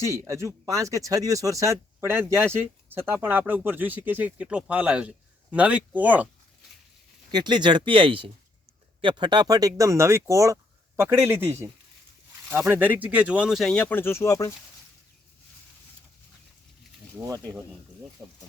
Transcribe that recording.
હજુ 5 કે 6 દિવસ વરસાદ પડ્યા જ ગયા છે, છતાં પણ આપણે ઉપર જોઈ શકીએ છીએ કે કેટલો ફાલ આવ્યો છે. નવી કોળ કેટલી ઝડપી આવી છે કે ફટાફટ એકદમ નવી કોળ પકડી લીધી છે. આપણે દરેક જગ્યાએ જોવાનું છે. અહીંયા પણ જોશું આપણે. ગુવાહાટી.